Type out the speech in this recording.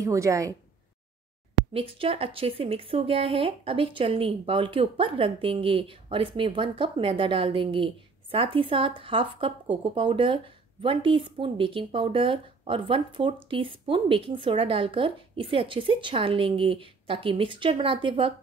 हो जाए। मिक्सचर अच्छे से मिक्स हो गया है। अब एक चलनी बाउल के ऊपर रख देंगे और इसमें 1 कप मैदा डाल देंगे। साथ ही साथ half cup cocoa powder, 1 teaspoon baking powder और 1/4 teaspoon baking soda डालकर इसे अच्छे से छान लेंगे ताकि मिक्सचर बनाते वक्त।